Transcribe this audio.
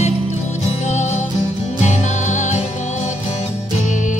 Megtudta, nem árva többé.